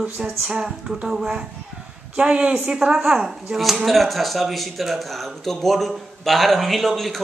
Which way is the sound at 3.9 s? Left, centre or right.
Centre.